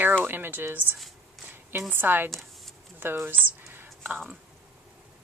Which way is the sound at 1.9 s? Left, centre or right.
Right.